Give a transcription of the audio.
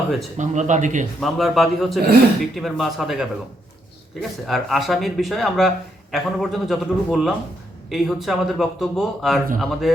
হয়েছে। মামলার বাদীকে? মামলার বাদী হচ্ছে ভিকটিমের মা সাদেকা বেগম, ঠিক আছে। আর আসামির বিষয়ে আমরা এখনো পর্যন্ত যতটুকু বললাম এই হচ্ছে আমাদের বক্তব্য। আর আমাদের।